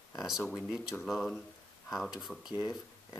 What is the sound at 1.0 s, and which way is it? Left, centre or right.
Speech, centre.